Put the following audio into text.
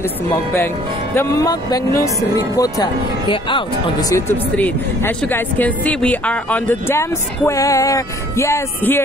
This Mukbang, the Mukbang News reporter here out on this YouTube street. As you guys can see, we are on the Dam Square. Yes, here.